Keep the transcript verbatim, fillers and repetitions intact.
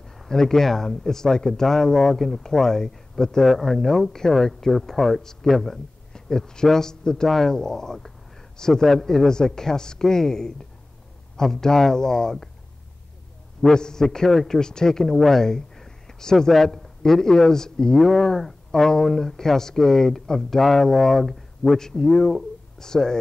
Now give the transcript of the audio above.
And again, it's like a dialogue in a play, but there are no character parts given. It's just the dialogue, so that it is a cascade of dialogue with the characters taken away, so that it is your own cascade of dialogue which you say.